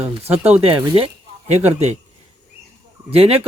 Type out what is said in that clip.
सतवते आहे, म्हणजे हे करते, जेणे.